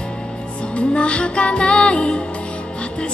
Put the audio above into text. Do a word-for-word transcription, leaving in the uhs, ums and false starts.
そんな儚い私。